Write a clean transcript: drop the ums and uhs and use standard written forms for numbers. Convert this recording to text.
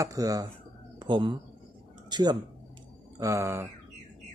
เผื่อผม เชื่อม